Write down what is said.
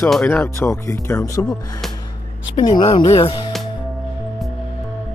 Sorting out Torquay Council, but spinning round here.